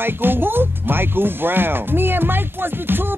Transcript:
Michael. Who? Michael Brown. Me and Mike was the two.